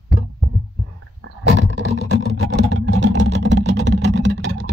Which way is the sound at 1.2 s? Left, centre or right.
Right.